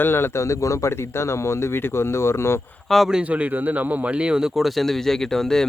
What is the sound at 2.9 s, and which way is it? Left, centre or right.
Speech, centre.